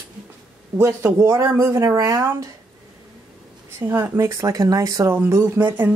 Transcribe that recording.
With the water moving around, see how it makes like a nice little movement in